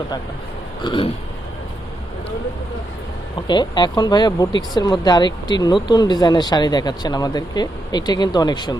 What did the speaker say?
টাকা। ওকে, এখন ভাইয়া বুটিক্সের মধ্যে আরেকটি নতুন ডিজাইনের শাড়ি দেখাচ্ছেন আমাদেরকে। এটা কিন্তু অনেক সুন্দর।